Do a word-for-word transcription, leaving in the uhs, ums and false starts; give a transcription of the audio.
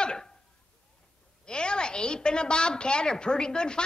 Well, an ape and a bobcat are pretty good.